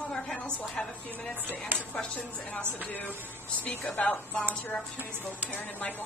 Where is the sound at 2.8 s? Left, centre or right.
Left.